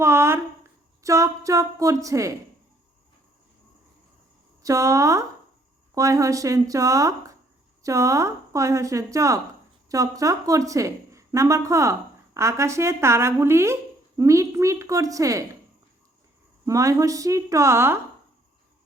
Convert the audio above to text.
পর চকচক করছে। চ কয় হসেন চক, চ কয় হসেন চক, চকচক করছে। নাম্বার খ, আকাশে তারাগুলি মিটমিট করছে। ময়হস্যি ট।